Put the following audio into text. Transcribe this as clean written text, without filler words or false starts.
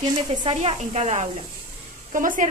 Necesaria en cada aula. ¿Cómo se